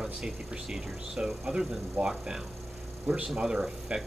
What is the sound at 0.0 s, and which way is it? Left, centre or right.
Speech, centre.